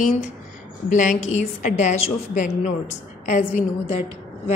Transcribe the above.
Blank is a dash of banknotes. As we know that.